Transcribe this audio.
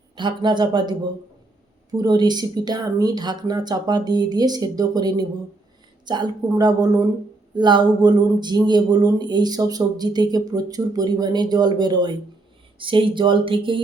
ঢাকনা চাপা দিব। পুরো রেসিপিটা আমি ঢাকনা চাপা দিয়ে দিয়ে সেদ্ধ করে নেব। চাল কুমড়া বলুন, লাউ বলুন, ঝিঙে বলুন, এই সব সবজি থেকে প্রচুর পরিমাণে জল বেরোয়। সেই জল থেকেই।